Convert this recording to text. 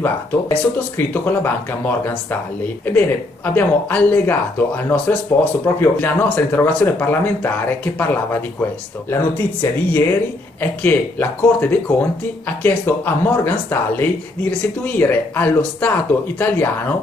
È sottoscritto con la banca Morgan Stanley. Ebbene, abbiamo allegato al nostro esposto proprio la nostra interrogazione parlamentare che parlava di questo. La notizia di ieri è che la Corte dei Conti ha chiesto a Morgan Stanley di restituire allo Stato italiano